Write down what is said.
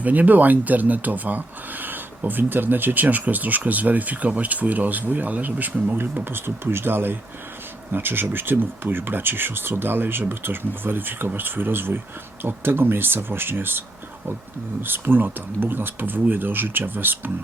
Nie była internetowa, bo w internecie ciężko jest troszkę zweryfikować twój rozwój, ale żebyśmy mogli po prostu pójść dalej, znaczy żebyś ty mógł pójść, bracie, siostro, dalej, żeby ktoś mógł weryfikować twój rozwój. Od tego miejsca właśnie jest wspólnota. Bóg nas powołuje do życia we wspólnocie.